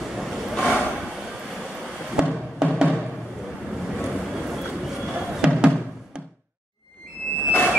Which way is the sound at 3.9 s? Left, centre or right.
Centre.